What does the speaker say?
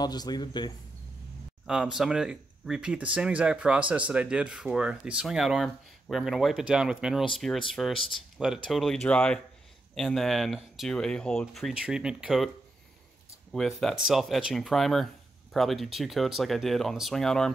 I'll just leave it be. So I'm going to repeat the same exact process that I did for the swing out arm, where I'm going to wipe it down with mineral spirits first, let it totally dry, and then do a whole pre-treatment coat with that self-etching primer. Probably do two coats like I did on the swing out arm.